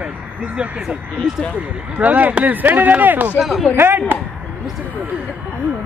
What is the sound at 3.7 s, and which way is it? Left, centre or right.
Speech, right.